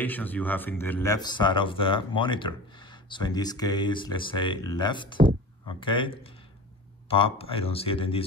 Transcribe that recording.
You have in the left side of the monitor. So in this case, let's say left, okay? Pop, I don't see it in this.